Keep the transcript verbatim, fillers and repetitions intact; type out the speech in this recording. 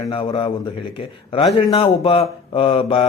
ಅವರ ಒಂದು ಹೇಳಿಕೆ. ರಾಜಣ್ಣ ಒಬ್ಬ ಆ, ಬ-